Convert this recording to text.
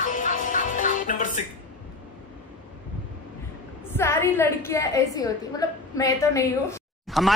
Number 6। सारी लड़कियां ऐसी होती, मतलब मैं तो नहीं हूँ।